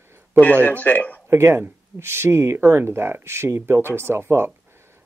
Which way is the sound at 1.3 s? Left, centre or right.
Right.